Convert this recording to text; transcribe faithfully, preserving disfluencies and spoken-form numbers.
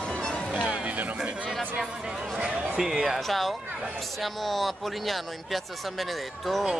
Sì, eh. Ciao, siamo a Polignano in piazza San Benedetto.